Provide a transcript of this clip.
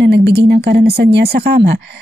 Na nagbigay ng karanasan niya sa kama.